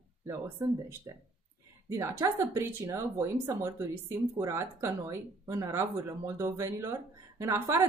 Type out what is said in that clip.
le osândește. Din această pricină voim să mărturisim curat că noi, în năravurile moldovenilor, în afară